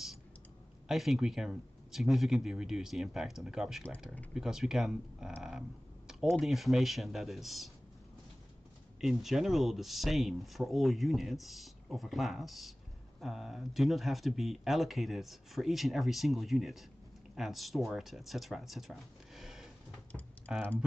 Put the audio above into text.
I think we can significantly reduce the impact on the garbage collector because we can, all the information that is in general the same for all units of a class do not have to be allocated for each and every single unit and stored, etc., etc.